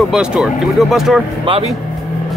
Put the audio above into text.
A bus tour. Can we do a bus tour, Bobby?